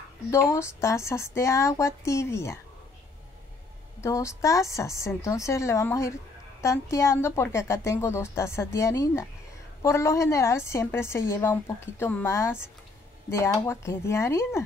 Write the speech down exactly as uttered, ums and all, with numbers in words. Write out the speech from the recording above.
Dos tazas de agua tibia. Dos tazas. Entonces le vamos a ir tanteando porque acá tengo dos tazas de harina. Por lo general siempre se lleva un poquito más de agua que de harina.